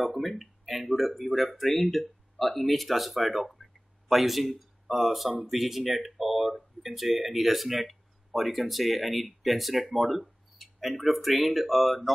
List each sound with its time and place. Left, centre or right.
0.0 s speech: centre